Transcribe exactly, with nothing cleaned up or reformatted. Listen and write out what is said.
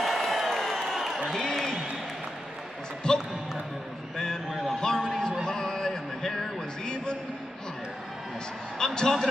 For he was a potent member of a band where the harmonies were high and the hair was even higher. Yes, I'm talking.